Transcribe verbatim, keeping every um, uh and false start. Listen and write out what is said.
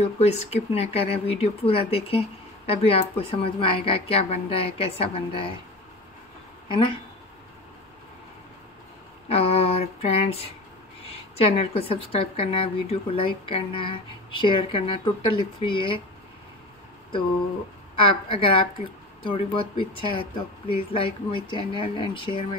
को स्किप ना करें, वीडियो पूरा देखें, तभी आपको समझ में आएगा क्या बन रहा है, कैसा बन रहा है, है ना। और फ्रेंड्स, चैनल को सब्सक्राइब करना, वीडियो को लाइक करना, शेयर करना टोटली फ्री है। तो आप अगर आपकी थोड़ी बहुत भी इच्छा है तो please like my channel and share my.